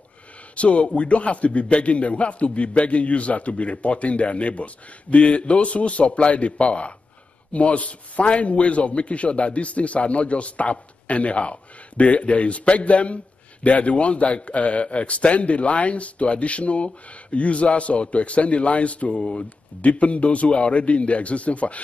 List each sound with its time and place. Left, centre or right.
0.6 s a man's voice: left